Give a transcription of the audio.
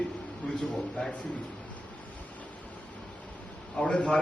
വിളിച്ചു പോകും, ടാക്സി വിളിച്ചു. അവിടെ.